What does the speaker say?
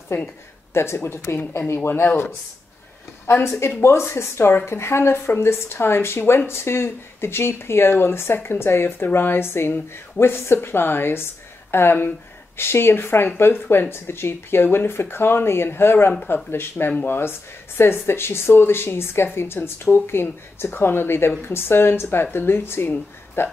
Think that it would have been anyone else. And it was historic, and Hannah, from this time, she went to the GPO on the second day of the Rising with supplies. She and Frank both went to the GPO. Winifred Carney, in her unpublished memoirs, says that she saw the Sheehy Skeffingtons talking to Connolly. They were concerned about the looting that